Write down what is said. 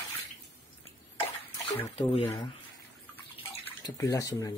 Satu ya, 11 jumlahnya.